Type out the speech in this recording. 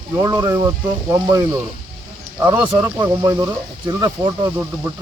750, 900, 60,000ಕ್ಕೆ 900 ಚಿಲ್ಲರೆ ಫೋಟೋ ದುಡ್ಡು ಬಿಟ್ಟರೆ.